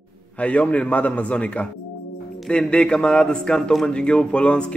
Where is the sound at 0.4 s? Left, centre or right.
Left.